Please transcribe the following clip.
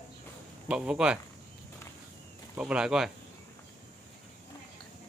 Bọc vô coi. Bọc vô lại coi.